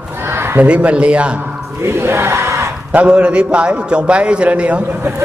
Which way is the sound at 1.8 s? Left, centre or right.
Right.